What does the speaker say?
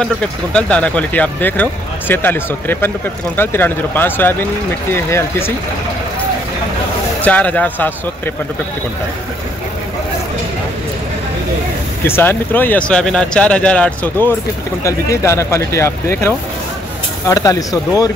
रुपये प्रति क्विंटल। दाना क्वालिटी आप देख रहे हो 4753 रुपये प्रति क्विंटल। 9305 सोयाबीन मिट्टी है हल्की सी, 4753 रुपये प्रति क्विंटल। किसान मित्रों, यह सोयाबीन आज 4802 रुपये प्रति क्विंटल बिकी। दाना क्वालिटी आप देख रहे हो 4802।